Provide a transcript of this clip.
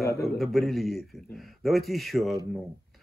На барельефе. Да. Давайте еще одну.